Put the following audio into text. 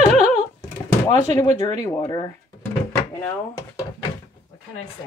Washing it with dirty water, you know? What can I say?